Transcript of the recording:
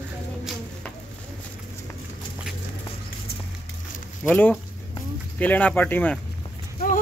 बोलो, क्या लेना पार्टी में?